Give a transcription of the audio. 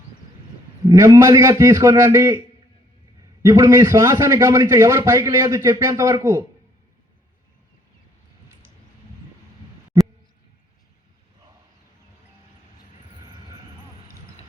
నెమ్మదిగా తీసుకొని రండి. ఇప్పుడు మీ శ్వాసని గమనించ, ఎవరు పైకి లేదు చెప్పేంత వరకు.